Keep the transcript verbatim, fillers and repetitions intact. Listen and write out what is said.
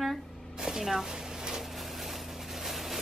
You know.